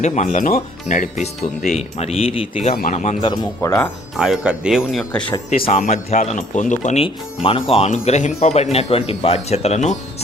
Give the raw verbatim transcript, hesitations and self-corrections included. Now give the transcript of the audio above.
మనలను నడిపిస్తుంది. మరి ఈ రీతిగా మనమందరము కూడా ఆ యొక్క దేవుని యొక్క శక్తి సామర్థ్యాలను పొందుకొని మనకు అనుగ్రహింపబడినటువంటి బాధ్యతలను.